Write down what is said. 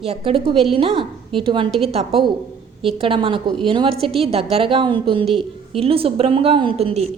ఎక్కడకు వెళ్ళినా ఇటువంటివి తప్పవు. ఇక్కడ మనకు యూనివర్సిటీ దగ్గరగా ఉంటుంది. ఇల్లు శుభ్రముగా ఉంటుంది.